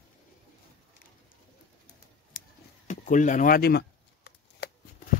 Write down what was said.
كل الأنواع دي.